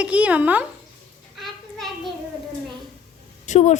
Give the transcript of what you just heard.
কি মাম্মা? শুভ।